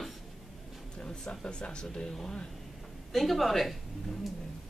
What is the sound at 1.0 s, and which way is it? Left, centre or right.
Speech, centre.